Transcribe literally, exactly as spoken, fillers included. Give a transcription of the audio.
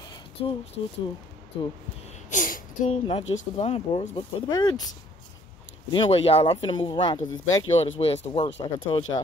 Tool, tool, tool, tool. Tool, not just for the vine borers, but for the birds. But anyway, y'all, I'm finna move around because this backyard is where it's the worst, like I told y'all.